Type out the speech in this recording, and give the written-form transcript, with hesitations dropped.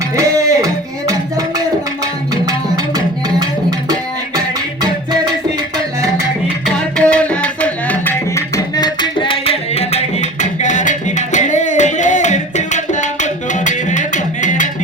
உனக்கு பஞ்சாமிர்தம் வாங்கி வாரம் பொன்னே ரத்தினமே. எங்கடி பச்சரிசி பல்லழகி பால் போல சொல்லழகி சின்ன சின்ன இலையழகி தங்கரத்தினமே. சிரிச்சு வந்த முத்தோதிரே பொன்னே.